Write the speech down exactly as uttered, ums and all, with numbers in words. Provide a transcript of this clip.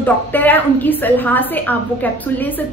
Doctor है उनकी सलाह से आप वो कैप्सूल ले सकते।